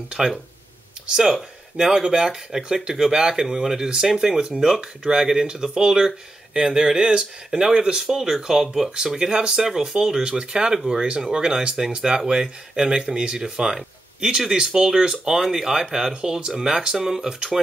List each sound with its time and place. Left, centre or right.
0.2 s speech: centre
9.7 s speech: centre